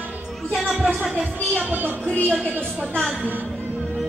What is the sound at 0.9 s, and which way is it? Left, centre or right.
Speech, centre.